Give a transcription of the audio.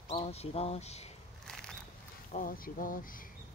ゴシゴシゴシゴシ。